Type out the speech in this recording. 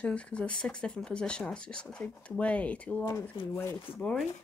Because there's 6 different positions, it's just gonna take way too long. It's gonna be way too boring.